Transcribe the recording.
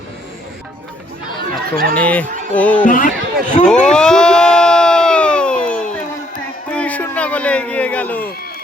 আক্রমণে ও 2-0 গোলে এগিয়ে গেল।